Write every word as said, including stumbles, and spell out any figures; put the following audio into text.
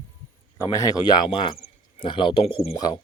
เราไม่ให้เขายาวมากนะเราต้องคุมเขา